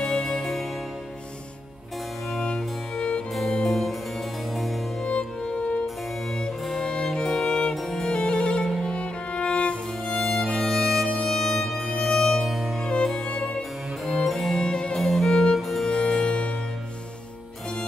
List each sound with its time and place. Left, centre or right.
0.0 s music: centre
2.3 s music: centre
3.3 s music: centre
5.0 s music: centre
6.3 s music: centre
10.1 s music: centre
12.8 s music: centre
13.6 s music: centre
14.7 s music: centre
15.0 s music: centre
15.9 s music: centre